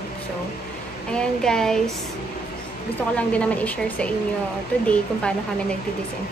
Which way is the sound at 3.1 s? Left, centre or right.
Centre.